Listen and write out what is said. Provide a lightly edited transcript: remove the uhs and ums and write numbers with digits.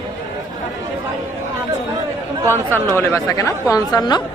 55 হলে বেচা কেনা, 55।